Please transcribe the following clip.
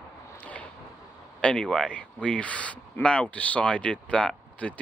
Anyway, we've now decided that the